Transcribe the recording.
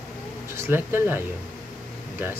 Just like the lion, does.